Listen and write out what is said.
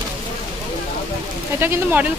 এটা কিন্তু মডেল।